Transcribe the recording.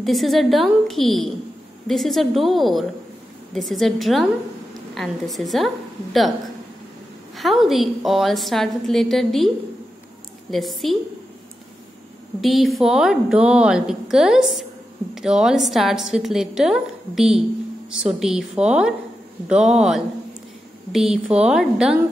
This is a donkey. This is a door. This is a drum and this is a duck. How they all start with letter D? Let's see. D for doll, because doll starts with letter D. So D for doll. D for donkey.